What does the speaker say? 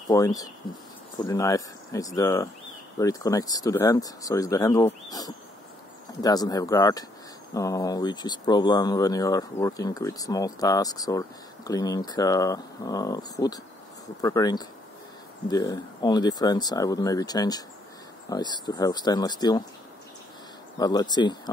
Point for the knife is the where it connects to the hand, so it's the handle. It doesn't have guard, which is problem when you are working with small tasks or cleaning food for preparing. The only difference I would maybe change is to have stainless steel, but let's see.